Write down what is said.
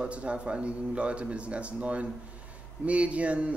Heutzutage vor allen Dingen Leute mit diesen ganzen neuen Medien.